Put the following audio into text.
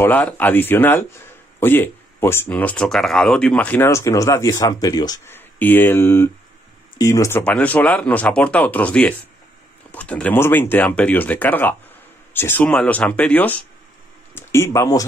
Solar adicional, oye, pues nuestro cargador, imaginaros que nos da 10 amperios y nuestro panel solar nos aporta otros 10. Pues tendremos 20 amperios de carga. Se suman los amperios y vamos.